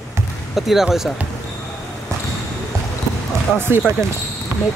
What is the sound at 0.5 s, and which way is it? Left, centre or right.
Speech, centre.